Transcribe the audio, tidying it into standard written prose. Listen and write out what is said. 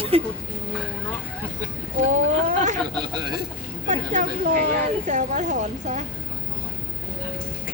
ขุดงูเนาะ โอ้ย ประจำเลยแซวมาถอนซะ